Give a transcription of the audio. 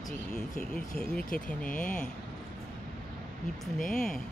이렇게 되네. 이쁘네.